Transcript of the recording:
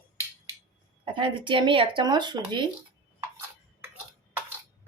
এখানে দিচ্ছি আমি 1 চামচ সুজি।